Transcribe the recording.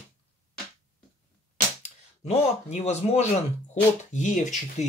Но невозможен ход ef4.